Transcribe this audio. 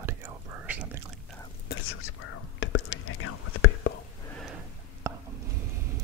Over or something like that. This is where I typically hang out with people.